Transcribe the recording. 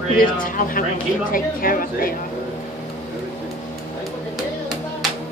You just tell how well taken care of they are.